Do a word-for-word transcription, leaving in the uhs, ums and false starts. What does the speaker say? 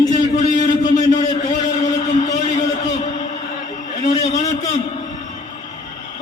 நெஞ்சில் குடியிருக்கும் என்னுடைய தோழர்களுக்கும் தோழிகளுக்கும் என்னுடைய வணக்கம்.